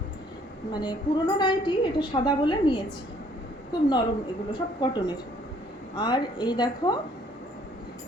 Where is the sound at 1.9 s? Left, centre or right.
Centre.